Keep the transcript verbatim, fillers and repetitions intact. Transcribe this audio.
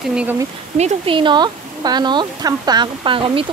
ที่นี่ก็มีมีทุกทีเนาะปลาเนาะทำปลาก็ปลาก็มีทุก